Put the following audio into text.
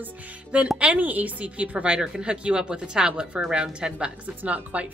Then any ACP provider can hook you up with a tablet for around 10 bucks. It's not quite